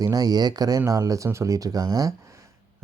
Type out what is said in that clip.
பார்த்தீங்கன்னா ஏக்கரே 4 லட்சம் சொல்லிகிட்ருக்காங்க.